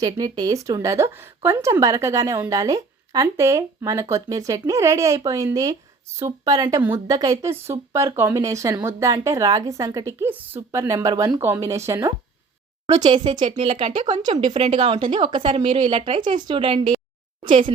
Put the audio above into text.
Chutney taste ఉండదు, కొంచెం బరకగానే ఉండాలి. అంతే, మన కొత్తిమీర చట్నీ రెడీ అయిపోయింది. సూపర్ అంటే ముద్దకైతే సూపర్ కాంబినేషన్. ముద్ద అంటే రాగి సంకటికి super number 1 combination. ఇప్పుడు చేసే చట్నీల కంటే కొంచెం డిఫరెంట్గా ఉంటుంది. ఒక్కసారి మీరు ఇలా ట్రై చేసి చూడండి. చేసిన.